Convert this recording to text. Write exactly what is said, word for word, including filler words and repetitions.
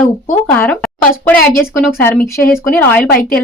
ఉప్పు, కారం, పసుపు కూడా యాడ్ చేసుకుని ఒకసారి మిక్స్ చేసుకుని ఆయిల్ పైకి.